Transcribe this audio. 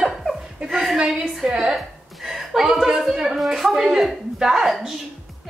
If it was maybe a skirt. Like, it doesn't even cover your vag.